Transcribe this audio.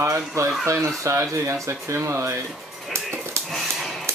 Hard, like playing the strategy against Akuma, like.